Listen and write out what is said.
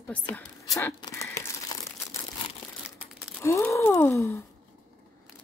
Bys. O!